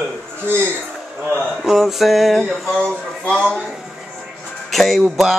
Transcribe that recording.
You know what I'm saying? Cable box.